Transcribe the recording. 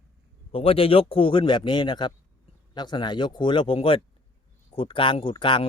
ผมก็จะยกคูขึ้นแบบนี้นะครับ ลักษณะยกคูแล้วผมก็ ขุดกลางขุดกลาง